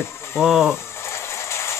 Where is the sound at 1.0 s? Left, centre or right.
Left.